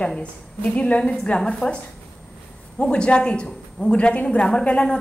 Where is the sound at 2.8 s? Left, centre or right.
Left.